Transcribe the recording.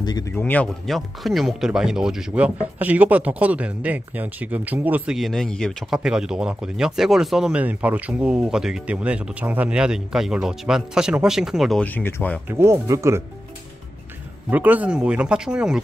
만들기도 용이하거든요. 큰 유목들을 많이 넣어주시고요. 사실 이것보다 더 커도 되는데 그냥 지금 중고로 쓰기에는 이게 적합해가지고 넣어놨거든요. 새 거를 써놓으면 바로 중고가 되기 때문에 저도 장사를 해야 되니까 이걸 넣었지만 사실은 훨씬 큰 걸 넣어주신 게 좋아요. 그리고 물그릇. 물그릇은 뭐 이런 파충류용.